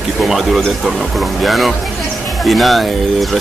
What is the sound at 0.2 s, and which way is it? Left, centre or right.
Speech, centre.